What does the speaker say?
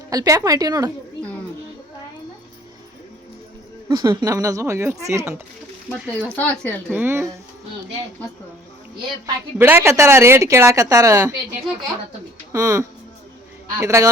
ಅಲ್ಲಿ ಪ್ಯಾಕ್ ಮಾಡಿಟ್ಟಿವಿ ನೋಡು. ನಮ್ಮ ನಜ್ಮ ಹೋಗ್ಯವ ಸೀರೆ ಅಂತ. ಮತ್ತೆ ಹೊಸ ಹಾಕ್ಸಿರಲ್ರಿ, ಮಸ್ತ್. ಬಿಡಾಕತ್ತಾರ, ರೇಟ್ ಕೇಳಾಕತ್ತಾರ. ಇದ್ರಾಗ.